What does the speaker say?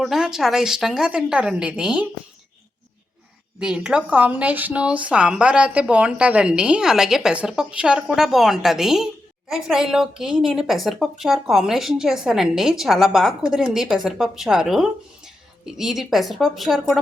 కూడా చాలా ఇష్టంగా తింటారండి ఇది. దీంట్లో కాంబినేషను సాంబార్ అయితే బాగుంటుందండి. అలాగే పెసరపప్పు చారు కూడా బాగుంటుంది. ఫ్రైలోకి నేను పెసరపప్పు చారు కాంబినేషన్ చేశానండి. చాలా బాగా కుదిరింది పెసరపప్పు చారు. ఇది పెసరపప్పు చారు కూడా.